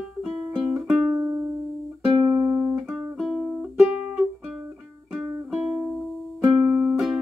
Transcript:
(no speech)